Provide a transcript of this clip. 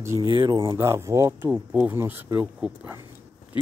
Dinheiro ou não dá voto, o povo não se preocupa.